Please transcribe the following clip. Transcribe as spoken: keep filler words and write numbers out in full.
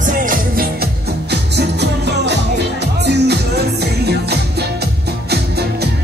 Should crumble to the sea.